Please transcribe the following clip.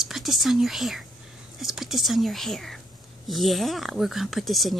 Put this on your hair. Let's put this on your hair. Yeah, we're going to put this in